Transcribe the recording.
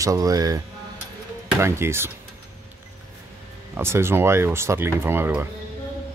Of the crankcase. That's the reason why it will start leaking from everywhere.